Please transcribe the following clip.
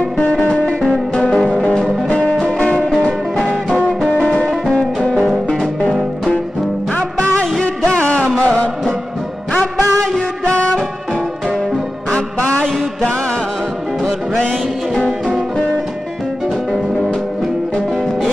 I buy you diamond, I buy you diamond, I buy you diamond ring.